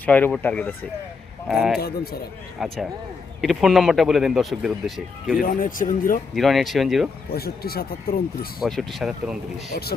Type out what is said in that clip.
6-এর উপর টার্গেট আছে। দাম চাওয়া দাম স্যার। আচ্ছা, একটু ফোন নম্বরটা বলে দেন দর্শকদের উদ্দেশ্যে কেউ যদি। 01870। 01870। 65 77 29। 65 77 29।